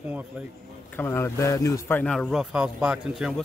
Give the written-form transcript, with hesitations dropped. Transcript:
Cornflake coming out of bad news, fighting out of Ruffhouse Boxing Gym.